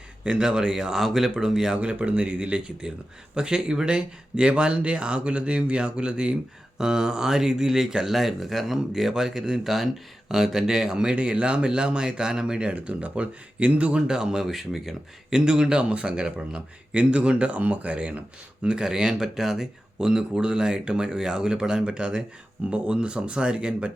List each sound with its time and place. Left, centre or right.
0.3 s speech: centre
1.7 s speech: right
11.1 s speech: right
14.1 s speech: centre
14.4 s speech: centre
15.3 s speech: right
18.6 s speech: right